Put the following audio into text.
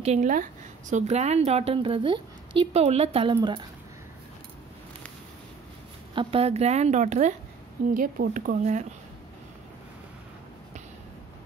ஓகேங்களா? So grand டாட்டர்ன்றது இப்போ உள்ள தலைமுறை. அப்போ கிராண்ட் டாட்டரை இங்கே போட்டுக்கோங்க.